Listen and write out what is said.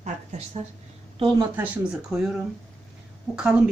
Arkadaşlar, dolma taşımızı koyuyorum. Bu kalın bir